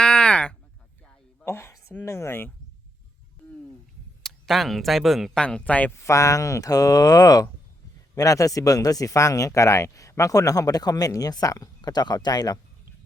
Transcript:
มันเข้าใจบ่ โอ้ ฉันเหนื่อย ตั้งใจเบิ่งตั้งใจฟังเธอ เวลาเธอสิเบิ่งเธอสิฟังหยังก็ได้ บางคนน่ะเฮาบ่ได้คอมเมนต์อิหยังซ้ำ เขาเจ้าเข้าใจแล้ว